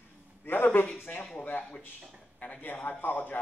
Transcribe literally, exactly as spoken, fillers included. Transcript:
The other big example of that, which, and again, I apologize.